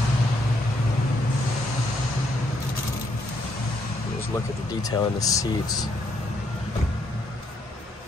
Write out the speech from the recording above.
Just look at the detail in the seats.